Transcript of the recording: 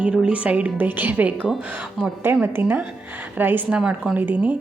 ಈರುಳ್ಳಿ ಸೈಡ್ಗೆ ಬೇಕೇ ಬೇಕು. ಮೊಟ್ಟೆ ಮತ್ತಿನ್ನು ರೈಸ್ನ ಮಾಡ್ಕೊಂಡಿದ್ದೀನಿ.